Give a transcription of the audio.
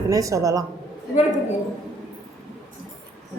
சொல்லலாம். இவருக்கு.